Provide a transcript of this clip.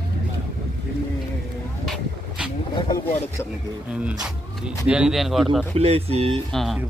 దీన్ని మూడు రకాలు వాడచ్చు అన్న. ఇది దేనికి దేనికి వాడతారు? ఉప్పులేసి. ఇది.